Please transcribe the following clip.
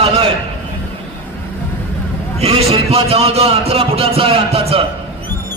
आलोय. हे शिल्प जवळजवळ 11 फुटाचं आहे आताच.